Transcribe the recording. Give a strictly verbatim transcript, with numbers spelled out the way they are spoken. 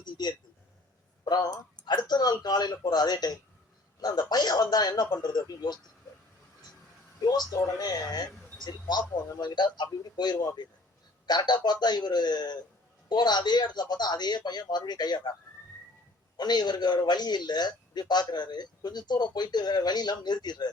ஊத்திக்கிட்டே இருக்குது. அப்புறம் அடுத்த நாள் காலையில போற அதே டைம் அந்த பையன் வந்தா என்ன பண்றது அப்படின்னு யோசிச்சிருக்காரு. யோசித்த உடனே சரி பார்ப்போம் நம்ம கிட்ட அப்படி இப்படி போயிருவோம் அப்படின்னு கரெக்டா பார்த்தா இவரு போற அதே இடத்துல பார்த்தா அதே பையன் மறுபடியும் கையை காட்டுறான். உடனே இவருக்கு வேற வழி இல்லை, இப்படி பாக்குறாரு. கொஞ்சம் தூரம் போயிட்டு வேற வழி இல்லாம நிறுத்திடுறாரு.